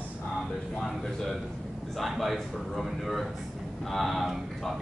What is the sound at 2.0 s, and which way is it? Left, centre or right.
A man's voice, centre.